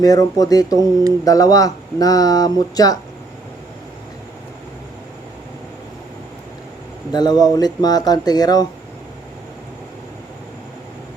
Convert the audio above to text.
Meron po ditong dalawa na mutya. Dalawa ulit mga kantingero.